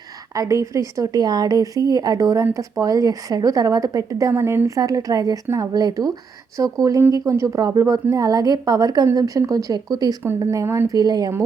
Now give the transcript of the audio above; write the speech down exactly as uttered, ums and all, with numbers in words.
ఆ D fridge తోటి ఆడేసి ఆ డోర్ అంతా స్పాయిల్ చేస్తాడు. తర్వాత పెట్టిద్దామని ఎన్నిసార్లు ట్రై చేసినా అవ్వలేదు. సో కూలింగ్కి కొంచెం ప్రాబ్లం అవుతుంది, అలాగే పవర్ కన్జంప్షన్ కొంచెం ఎక్కువ తీసుకుంటుందేమో అని ఫీల్ అయ్యాము.